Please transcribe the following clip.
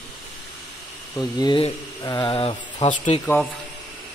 तो ये first week of.